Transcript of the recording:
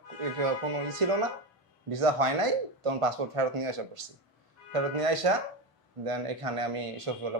কোনো ই ছিল না, ভিসা হয় নাই, তখন পাসপোর্ট ফেরত নিয়ে আসা পড়ছি। ফেরত নিয়ে আসা দেন এখানে আমি শফিউল্লাহ।